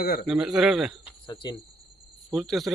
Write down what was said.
ನಿಮ್ಮ ಹೆಸರು ಹೇಳ್ರಿ. ಸಚಿನ್. ಪೂರ್ತಿ ಹೆಸರು.